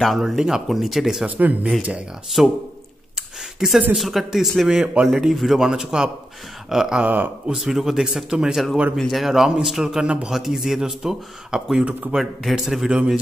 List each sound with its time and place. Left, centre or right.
0.0 s speech: centre
1.2 s speech: right
2.4 s speech: centre
3.5 s speech: centre
5.7 s a man's voice: centre
8.9 s a man's voice: centre